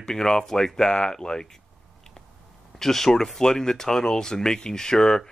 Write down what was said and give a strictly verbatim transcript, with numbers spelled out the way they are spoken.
It off like that, like just sort of flooding the tunnels and making sure.